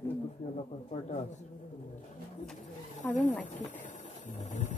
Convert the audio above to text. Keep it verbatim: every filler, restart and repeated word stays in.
I don't like it.